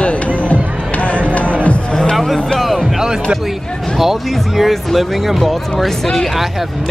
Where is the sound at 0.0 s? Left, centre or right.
Left.